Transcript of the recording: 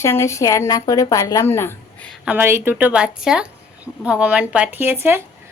সঙ্গে শেয়ার না করে পারলাম না। আমার এই দুটো বাচ্চা ভগবান পাঠিয়েছে।